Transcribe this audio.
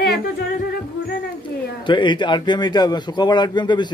এত জোরে জোরে ঘুরে নাকি? তো এইটা আরপিএম, এটা শুকাবার আরপিএমটা বেশি।